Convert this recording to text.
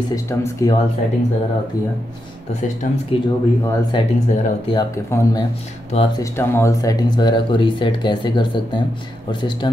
Systems की all settings वगैरह होती है, तो सिस्टम्स की जो भी ऑल सेटिंग्स वगैरह होती है आपके फ़ोन में, तो आप system all settings वगैरह को रीसेट कैसे कर सकते हैं और सिस्टम।